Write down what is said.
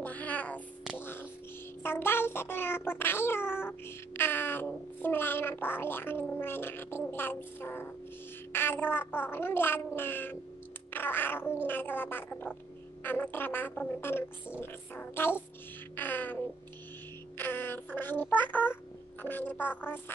The house. Yes. So guys, ito na po tayo. Simula naman po uli ako ng gumawa ng ating vlog. So, gawa po ako ng vlog na araw-araw kong ginagawa bago po magtrabaho, pumunta ng kusina. So guys, samahan niyo po ako. Samahan niyo po ako sa